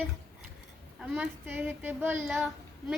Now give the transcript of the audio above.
मस्त इथे बोललं.